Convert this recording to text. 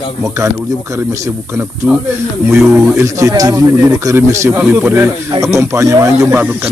Mo kane wul buka remercier bu kanak tout muyu LK TV, wul buka remercier pour accompagnement njomba be.